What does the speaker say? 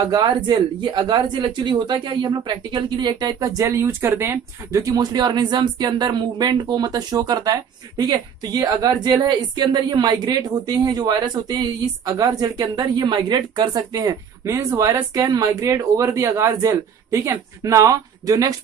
अगार jail, ये अगार jail actually होता क्या है, ये हम लोग प्रैक्टिकल के लिए एक टाइप का जेल यूज करते हैं जो कि मोस्टली ऑर्गेनिजम्स के अंदर मूवमेंट को मतलब शो करता है, ठीक है। तो ये अगार जेल है, इसके अंदर ये माइग्रेट होते हैं, जो वायरस होते हैं इस अगार जेल के अंदर ये माइग्रेट कर सकते हैं, means virus can migrate over the agar gel, ठीक है। नाउ जो नेक्स्ट।